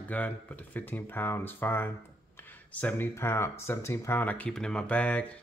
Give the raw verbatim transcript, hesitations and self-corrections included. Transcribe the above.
Gun, but the fifteen pound is fine. seventy pound, seventeen pound, I keep it in my bag.